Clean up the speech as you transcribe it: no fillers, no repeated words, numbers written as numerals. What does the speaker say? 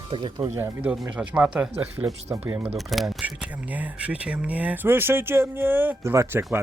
Tak jak powiedziałem, idę odmieszać matę. Za chwilę przystępujemy do oklejania. Słyszycie mnie? Słyszycie mnie? Słyszycie mnie? Zobaczcie, jak ładnie.